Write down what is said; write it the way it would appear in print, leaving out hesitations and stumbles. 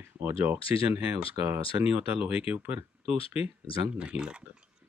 और जो ऑक्सीजन है उसका असर नहीं होता लोहे के ऊपर, तो उस पर जंग नहीं लगता।